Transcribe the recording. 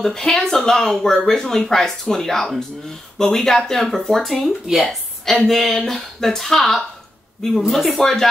The pants alone were originally priced $20, but we got them for $14. Yes. And then the top, we were looking for a